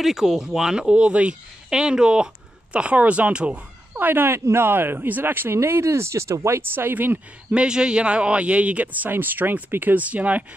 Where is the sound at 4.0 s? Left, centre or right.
Right.